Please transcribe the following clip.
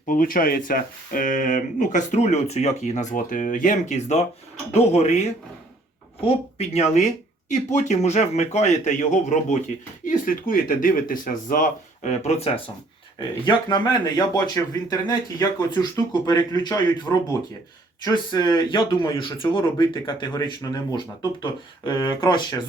Получається, ну, каструлю, цю, як її назвати, ємкість, да, догори, хоп, підняли, і потім уже вмикаєте його в роботі. І слідкуєте, дивитеся за процесом. Як на мене, я бачив в інтернеті, як оцю штуку переключають в роботі. Щось, я думаю, що цього робити категорично не можна. Тобто краще.